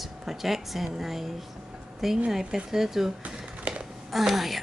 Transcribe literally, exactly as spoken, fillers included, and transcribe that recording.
projects, and I think I better to uh, yeah.